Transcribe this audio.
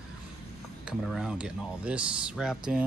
Coming around, getting all this wrapped in.